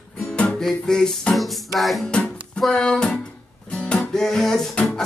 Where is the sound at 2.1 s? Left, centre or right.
Centre.